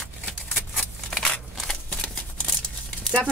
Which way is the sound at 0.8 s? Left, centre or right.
Centre.